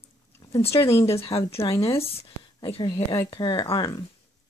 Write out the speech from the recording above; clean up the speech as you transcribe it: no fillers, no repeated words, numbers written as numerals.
Since Darlene does have dryness, like her hair, like her arm.